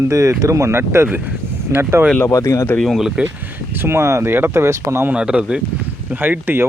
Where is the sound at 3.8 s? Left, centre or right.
Right.